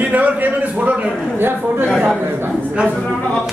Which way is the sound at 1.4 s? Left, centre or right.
Right.